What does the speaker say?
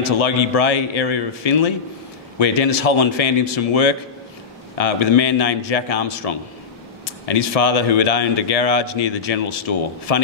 To Logie Brae area of Finley, where Dennis Holland found him some work with a man named Jack Armstrong and his father, who had owned a garage near the general store.